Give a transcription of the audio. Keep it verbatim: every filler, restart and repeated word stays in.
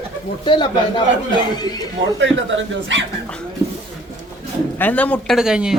മുട്ടയില്ല, pineapple. മുട്ടയില്ല തരം ജോസ്. എന്താ മുട്ട എടുക്കാഞ്ഞ്?